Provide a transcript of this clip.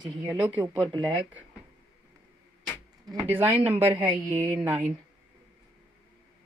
Yellow के ऊपर black, design number है ये 9।